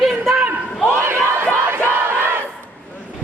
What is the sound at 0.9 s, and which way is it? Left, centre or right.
Crowd, right.